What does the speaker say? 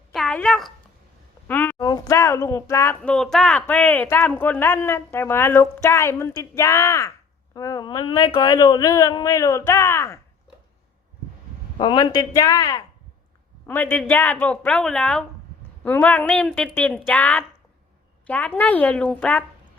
ตลก ลูกสาวลุงปราบโนต้าเป้ตามคนนั้นนะ แต่ว่าลูกชายมันติดยา มันไม่ค่อยรู้เรื่อง ไม่รู้ตา เพราะมันติดยา ไม่ติดยาเปล่าๆ แล้ว ว่างนี่มันติดทีมชาติ ชาติไหนอะลุงปราบ